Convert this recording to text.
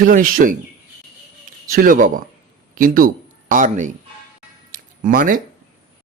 ছিল নিশ্চয়ই। ছিল বাবা, কিন্তু আর নেই। মানে?